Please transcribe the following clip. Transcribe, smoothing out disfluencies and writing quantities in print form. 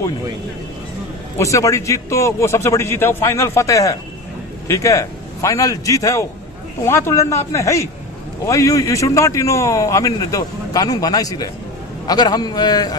कोई नहीं। उससे बड़ी जीत तो वो सबसे बड़ी जीत है, वो फाइनल फतेह है, ठीक है, फाइनल जीत है वो, तो वहां तो लड़ना आपने है ही। You should not, I mean, तो कानून बना इसीलिए। अगर हम